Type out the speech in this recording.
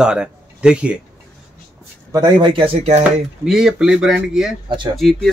आ रहा है। देखिए, बताइए भाई कैसे क्या है ये? प्ले ब्रांड की है। अच्छा। GPS।